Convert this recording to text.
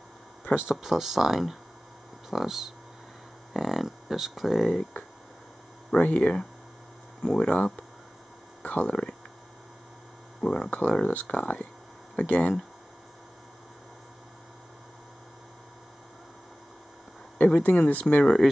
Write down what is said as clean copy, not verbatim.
Press the plus sign, plus, and just click right here, move it up, color it. We're going to color the sky again. Everything in this mirror is